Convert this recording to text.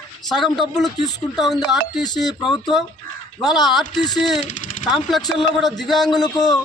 సగం డబ్బులు తీసుకుంటా ఉంది ఆర్టీసీ ప్రభుత్వం. ఇవాళ ఆర్టీసీ కాంప్లెక్స్లో కూడా దివ్యాంగులకు.